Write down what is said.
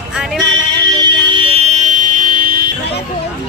आने वाला है, वो भी आप देख रहे हो।